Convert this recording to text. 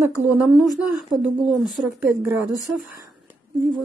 Наклоном нужно под углом 45 градусов. И вот.